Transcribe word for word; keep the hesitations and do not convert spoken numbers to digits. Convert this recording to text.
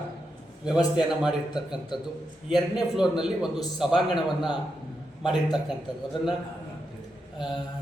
ವ್ಯವಸ್ಥೆಯನ್ನು ಮಾಡಿರ್ತಕ್ಕಂಥದ್ದು. ಎರಡನೇ ಫ್ಲೋರ್ನಲ್ಲಿ ಒಂದು ಸಭಾಂಗಣವನ್ನು ಮಾಡಿರ್ತಕ್ಕಂಥದ್ದು. ಅದನ್ನು.